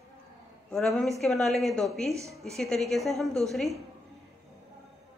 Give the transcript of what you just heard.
और अब हम इसके बना लेंगे 2 पीस। इसी तरीके से हम दूसरी।